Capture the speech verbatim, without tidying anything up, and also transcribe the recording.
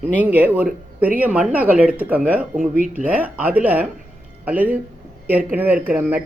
நீங்கள் ஒரு பெரிய மண்ணகல் எடுத்துக்கோங்க உங்கள் வீட்டில். அதில் அல்லது ஏற்கனவே இருக்கிற மெட்.